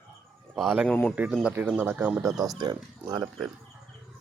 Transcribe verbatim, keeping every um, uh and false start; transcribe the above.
പാലങ്ങൾ മുട്ടിയിട്ടും തട്ടിയിട്ടും നടക്കാൻ പറ്റാത്ത അവസ്ഥയാണ് ആലപ്പുഴയിൽ.